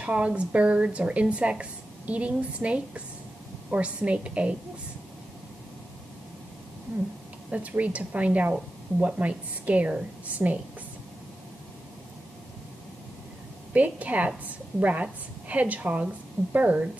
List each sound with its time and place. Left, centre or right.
0.0 s a woman's voice: centre
7.5 s a woman's voice: right
13.7 s a woman's voice: right